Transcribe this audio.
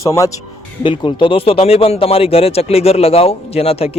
So much. બિલકુલ. તો દોસ્તો, તમે પણ તમારી ઘરે ચકલી ઘર લગાવો, જેના થકી.